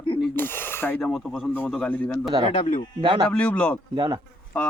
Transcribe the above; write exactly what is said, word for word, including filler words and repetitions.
নিজ নিজ চাহিদা মতো, পছন্দ মতো গালি দিবেন। দাঁড়াও। দাও না। W blog. দাও না।